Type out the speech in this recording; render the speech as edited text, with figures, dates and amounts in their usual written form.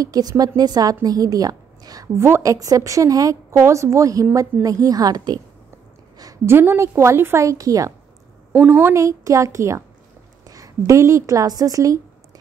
किस्मत ने साथ नहीं दिया, वो एक्सेप्शन है, कॉज वो हिम्मत नहीं हारते। जिन्होंने क्वालिफाई किया उन्होंने क्या किया? डेली क्लासेस ली।